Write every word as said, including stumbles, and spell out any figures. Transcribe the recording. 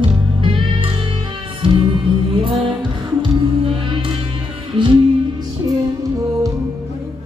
做伙爱苦命，人情无。